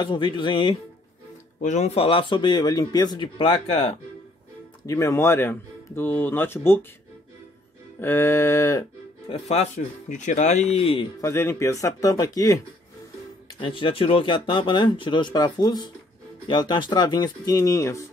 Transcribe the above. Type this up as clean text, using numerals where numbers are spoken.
Mais um videozinho aí. Hoje vamos falar sobre a limpeza de placa de memória do notebook. É fácil de tirar e fazer a limpeza. Essa tampa aqui, a gente já tirou aqui a tampa, né? Tirou os parafusos e ela tem umas travinhas pequenininhas.